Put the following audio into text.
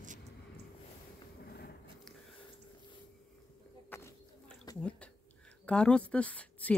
Вот. Каростас.